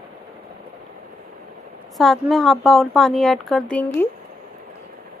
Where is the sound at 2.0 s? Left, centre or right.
Centre.